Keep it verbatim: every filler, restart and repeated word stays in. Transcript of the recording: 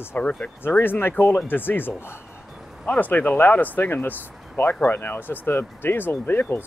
Is horrific. There's a reason they call it diesel. Honestly, the loudest thing in this bike right now is just the diesel vehicles.